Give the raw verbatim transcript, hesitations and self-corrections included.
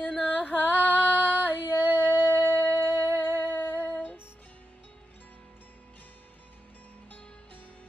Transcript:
In the highest.